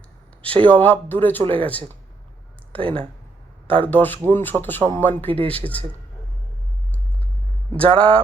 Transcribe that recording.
সেই অভাব দূরে চলে গেছে, তাই না? তার 10 গুণ শত সম্মান ফিরে এসেছে। যারা